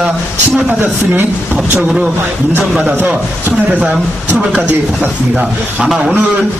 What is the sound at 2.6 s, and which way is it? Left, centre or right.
Speech, centre.